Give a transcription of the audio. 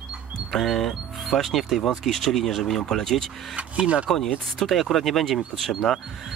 Właśnie w tej wąskiej szczelinie, żeby nią polecieć. I na koniec, tutaj akurat nie będzie mi potrzebna.